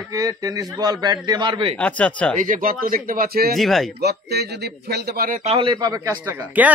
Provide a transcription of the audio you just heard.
Tennis ball bat দিয়ে মারবে। আচ্ছা আচ্ছা। এই যে গর্ত দেখতে পাচ্ছেন? জি ভাই। গর্তে যদি ফেলতে পারে তাহলেই পাবে ক্যাশ টাকা।